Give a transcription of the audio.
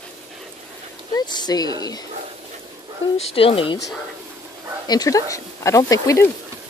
Let's see. Who still needs introduction? I don't think we do.